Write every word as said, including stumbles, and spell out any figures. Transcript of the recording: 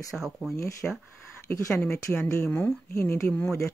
Sahau kuonyesha. Ikisha nimetia ndimu, hii ni ndimu moja.